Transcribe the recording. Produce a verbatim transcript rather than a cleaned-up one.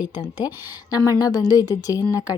ಇತ್ತಂತೆ. ನಮ್ಮಣ್ಣ ಬಂದು ಇದು ಜೇನನ್ನ.